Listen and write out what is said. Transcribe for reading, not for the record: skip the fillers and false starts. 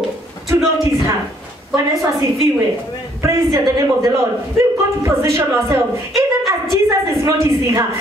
To notice her. Bwana Yesu asifiwe. Praise the name of the Lord. We've got to position ourselves even as Jesus is noticing her.